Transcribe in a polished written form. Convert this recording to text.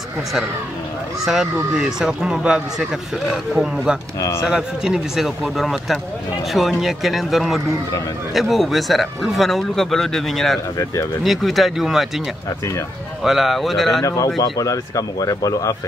Ko sara la, saga dɔw bɛ yen, saga kumaba bɛ se ka ko 20, saga fitinin bɛ se ka ko dɔrɔmɛ 10, sɔ ɲɛ kelen dɔrɔmɛ 5. E b'o bɛɛ sara, olu fana, olu ka balo de bɛ ɲini a la. N'i ko i t'a di u ma, a tɛ ɲɛ. A tɛ ɲɛ. Wala o de la. I n'a fɔ aw b'a balo, a bɛ se ka mɔgɔ wɛrɛ balo a fɛ.